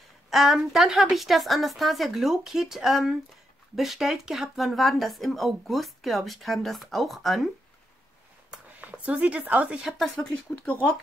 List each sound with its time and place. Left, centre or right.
0.3 s speech: centre
8.7 s speech: centre
9.8 s speech: centre